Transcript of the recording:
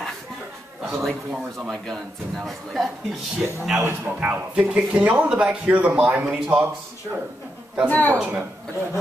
I put leg warmers on my gun, so now it's leg. Yeah, now it's more powerful. Can y'all in the back hear the mime when he talks? Sure. That's unfortunate.